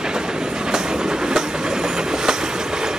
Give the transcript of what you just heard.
(no speech)